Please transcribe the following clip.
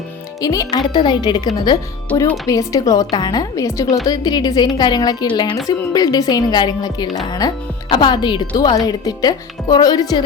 ഇനി അടുത്തതായിട്ട് എടുക്കുന്നത് ഒരു വേസ്റ്റ് ക്ലോത്താണ്. വേസ്റ്റ് ക്ലോത്ത് ഇത്തിരി ഡിസൈനും കാര്യങ്ങളൊക്കെ ഉള്ളതാണ്, സിമ്പിൾ ഡിസൈനും കാര്യങ്ങളൊക്കെ ഉള്ളതാണ്. അപ്പോൾ അത് എടുത്തു. അതെടുത്തിട്ട് ഒരു ചെറിയ